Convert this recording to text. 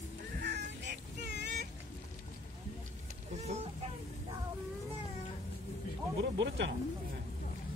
멀었잖아. 네.